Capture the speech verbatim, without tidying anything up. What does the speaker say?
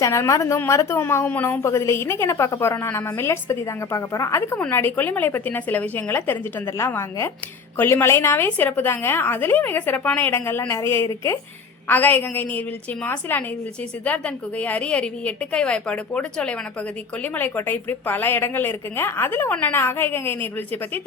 Channel மருந்தும் மருத்துவமாகவும் உணவும் பகுதியில் இன்றைக்கி என்ன பார்க்க போகிறோம்னா, நம்ம மில்லட்ஸ் பற்றி தாங்க பார்க்க போகிறோம். அதுக்கு முன்னாடி கொல்லிமலை பற்றின சில விஷயங்களை தெரிஞ்சுட்டு வந்துடலாம் வாங்க. கொல்லிமலைனாவே சிறப்பு தாங்க. அதுலேயும் மிக சிறப்பான இடங்கள்லாம் நிறைய இருக்குது. ஆகாயகங்கை நீர்வீழ்ச்சி, மாசிலா நீர்வீழ்ச்சி, சித்தார்த்தன் குகை, அரி அருவி, எட்டுக்கை வாய்ப்பாடு, போடுச்சோலை வனப்பகுதி, கொல்லிமலை கோட்டை, இப்படி பல இடங்கள் இருக்குங்க. அதில் ஒன்றான ஆகாயகங்கை நீர்வீழ்ச்சி பற்றி.